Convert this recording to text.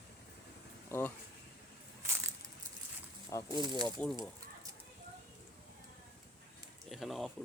ও অপূর্ব অপূর্ব, এখানে অপূর্ব।